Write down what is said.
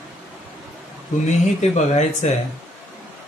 तुम्हीही ते बघायचं आहे.